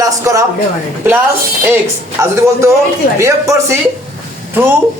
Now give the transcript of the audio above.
Plus করা, plus x. আর যদি বলতো বিয়োগ করছি, টু।